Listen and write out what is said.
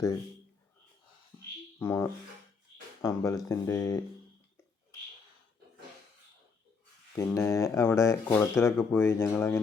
അമ്പലത്തിന്റെ പിന്നെ അവിടെ കുളത്തിലൊക്കെ പോയി ഞങ്ങളങ്ങനെ.